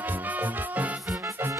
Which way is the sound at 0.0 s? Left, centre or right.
Right.